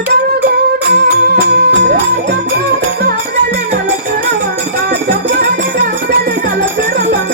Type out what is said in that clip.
ಗ್ರಾಮದಲ್ಲಿ ನೆಲೆಸಿರುವಂತ, ಜಂಬಾಡಿ ಗ್ರಾಮದಲ್ಲಿ ನೆಲೆಸಿರುವಂತ.